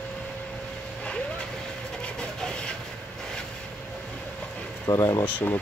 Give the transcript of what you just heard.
Вторая машина.